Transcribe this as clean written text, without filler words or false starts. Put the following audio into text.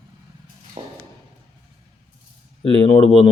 ಇಲ್ಲಿ ನೋಡ್ಬೋದು.